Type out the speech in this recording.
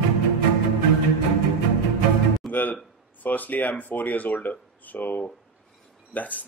Well, firstly, I'm 4 years older, so that's